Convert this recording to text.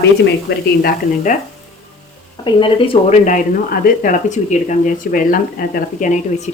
Cabbage മെഴുക്കുപുരട്ടി ഉണ്ടാക്കുന്നുണ്ട്. അപ്പോൾ ഇന്നലത്തെ ചോറുണ്ടായിരുന്നു, അത് തിളപ്പിച്ച് ഊറ്റിയെടുക്കാൻ വിചാരിച്ചു. വെള്ളം തിളപ്പിക്കാനായിട്ട്.